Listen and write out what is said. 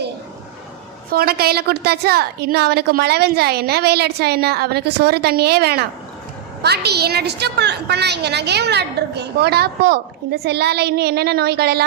ஃபோனை கையில் கொடுத்தாச்சா இன்னும் அவனுக்கு மழை பெஞ்சா என்ன, வெயில் அடிச்சா என்ன, அவனுக்கு சோறு தண்ணியே வேணாம். பாட்டி, என்ன டிஸ்டர்ப் பண்ணாதீங்க, நான் கேம் விளையாட்டு இருக்கேன். போடா போ. இந்த செல்லால இன்னும் என்னென்ன நோய்கள் எல்லாம்.